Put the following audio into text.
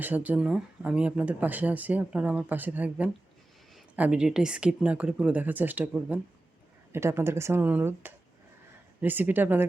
আসার জন্য। আমি আপনাদের পাশে আছি, আপনারা আমার পাশে থাকবেন। আর ভিডিওটা স্কিপ না করে পুরো দেখার চেষ্টা করবেন, এটা আপনাদের কাছে আমার অনুরোধ। রেসিপিটা আপনাদের।